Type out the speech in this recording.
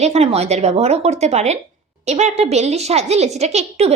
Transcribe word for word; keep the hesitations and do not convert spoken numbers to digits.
এখানে ময়দার ব্যবহারও করতে পারেন। এবার একটা বেলনির সাহায্যে লেচিটাকে একটু।